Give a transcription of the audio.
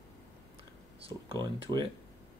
So we go into it.